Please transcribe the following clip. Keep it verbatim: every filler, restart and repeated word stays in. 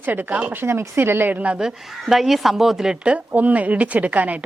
ഇടിച്ചെടുക്കാം. പക്ഷെ ഞാൻ മിക്സിയിലല്ല ഇടുന്നത്. ദാ ഈ സംഭവത്തിലിട്ട് ഒന്ന് ഇടിച്ചെടുക്കാനായിട്ട്.